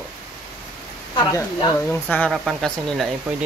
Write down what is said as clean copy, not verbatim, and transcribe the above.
Harap nila? Oh, yung sa harapan kasi nila eh pwede.